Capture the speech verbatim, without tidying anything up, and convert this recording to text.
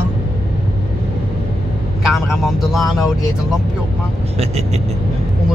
Cameraman Delano, die heeft een lampje op, man.